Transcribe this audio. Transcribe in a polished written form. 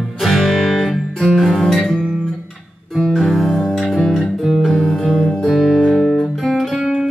(no speech)